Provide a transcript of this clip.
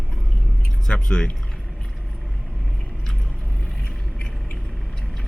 แซ่บเสย